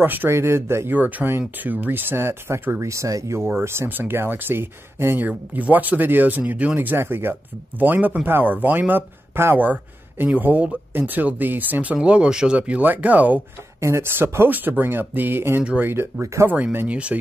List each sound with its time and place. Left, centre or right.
0.0 s speech: right
0.9 s speech: right
2.8 s speech: right; by 13.4 s centre
13.7 s speech: right
15.6 s speech: centre
15.9 s speech: right
16.4 s speech: right